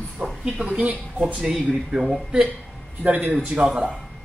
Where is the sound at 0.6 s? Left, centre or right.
Centre.